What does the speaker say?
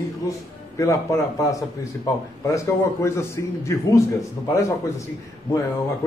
Veículos pela praça principal. Parece que é uma coisa assim de rusgas, não parece uma coisa assim, uma coisa.